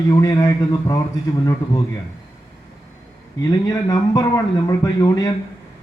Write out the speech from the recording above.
യൂണിയനായിട്ടൊന്ന് പ്രവർത്തിച്ച് മുന്നോട്ട് പോവുകയാണ്. ഇലഞ്ഞിലെ നമ്പർ 1 നമ്മളിപ്പോൾ യൂണിയൻ.